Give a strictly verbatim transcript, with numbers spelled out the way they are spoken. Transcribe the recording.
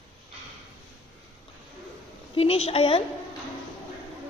Finish, ayan.